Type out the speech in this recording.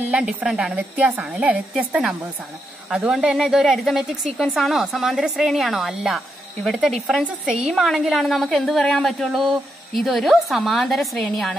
എല്ലാം ഡിഫറെന്റ് ആണ്, വ്യത്യാസമാണ് അല്ലെ, വ്യത്യസ്ത നമ്പേഴ്സ് ആണ്. അതുകൊണ്ട് തന്നെ ഇതൊരു അരിതമെറ്റിക് സീക്വൻസ് ആണോ, സമാന്തര ശ്രേണിയാണോ? അല്ല. ഇവിടുത്തെ ഡിഫറൻസ് സെയിം ആണെങ്കിലാണ് നമുക്ക് എന്ത് പറയാൻ പറ്റുള്ളൂ, ഇതൊരു സമാന്തര ശ്രേണിയാണ്.